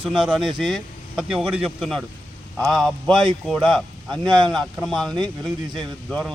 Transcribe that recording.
అనేసి ప్రతి ఒక్కటి చెప్తున్నాడు. ఆ అబ్బాయి కూడా అన్యాయాలను అక్రమాలని వెలుగుతీసే ధోరణి.